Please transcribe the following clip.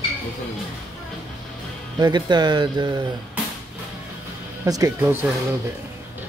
I get the let's get closer a little bit.